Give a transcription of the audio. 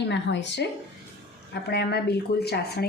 હોય છે. આપણે આમાં બિલકુલ ચાસણી.